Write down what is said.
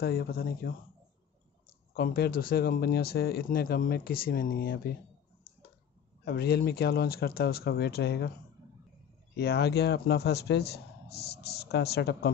ये पता नहीं क्यों, कंपेयर दूसरे कंपनियों से इतने कम में किसी में नहीं है अभी। अब Realme क्या लॉन्च करता है उसका वेट रहेगा। ये आ गया अपना फर्स्ट पेज का सेटअप।